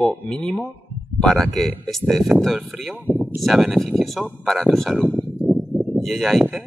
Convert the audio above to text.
Mínimo para que este efecto del frío sea beneficioso para tu salud. Y ella dice.